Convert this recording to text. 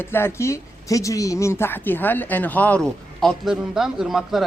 Ki tecri min tahtihal enharu, altlarından ırmaklar.